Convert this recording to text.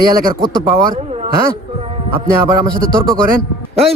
এই এলাকার কত পাওয়ার, হ্যাঁ? আপনি আবার আমার সাথে তর্ক করেন। এই।